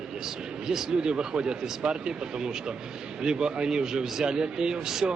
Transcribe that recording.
Есть люди выходят из партии, потому что либо они уже взяли от нее все.